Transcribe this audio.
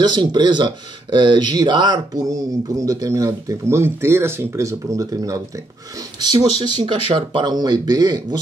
Essa empresa girar por um determinado tempo, manter essa empresa por um determinado tempo. Se você se encaixar para um EB,